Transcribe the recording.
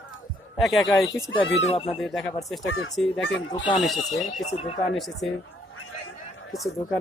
একা একাই কিছুটা ভিডিও আপনাদের দেখাবার চেষ্টা করছি। দেখেন দোকান এসেছে, কিছু দোকান এসেছে, কিছু দোকান।